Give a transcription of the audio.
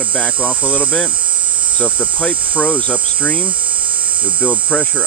Back off a little bit. So if the pipe froze upstream, it would build pressure.